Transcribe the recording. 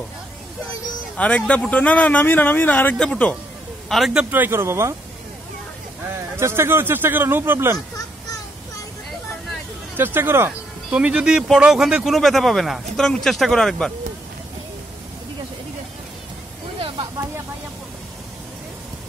আরেক ধাপ উঠো, না না নামিয়ে না, নামিয়ে না, আরেক ধাপ উঠো, আরেক ধাপ ট্রাই করো বাবা, চেষ্টা করো, চেষ্টা করো, নো প্রবলেম, চেষ্টা করো। তুমি যদি পড়ো ওখান থেকে কোনো ব্যথা পাবে না, সুতরাং চেষ্টা করো আরেকবার।